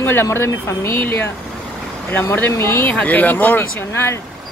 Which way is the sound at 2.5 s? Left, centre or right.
Left.